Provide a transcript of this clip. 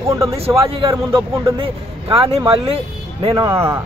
ఒప్పుకుంటుంది, శివాజీ గారి ముందు ఒప్పుకుంటుంది. కానీ మళ్ళీ నేను